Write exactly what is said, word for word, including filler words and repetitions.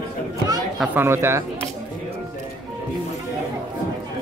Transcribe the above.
Have fun with that.